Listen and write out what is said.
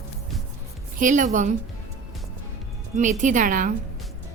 हे लवंग, मेथीदाणा.